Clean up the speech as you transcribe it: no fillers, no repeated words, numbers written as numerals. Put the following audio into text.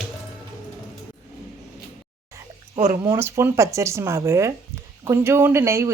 ஒரு 3 ஸ்பூன் பச்சரிசி மாவு, கொஞ்சோண்டு நெய்.